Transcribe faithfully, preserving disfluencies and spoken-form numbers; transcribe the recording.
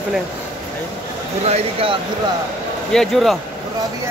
धुर्रा का धुर्रा, ये जुर्रा। धुर्रा भी है।